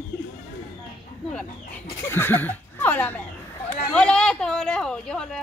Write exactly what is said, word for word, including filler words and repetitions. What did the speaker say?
No la mente. No la mente. Hola esto, solo eso. Yo solo.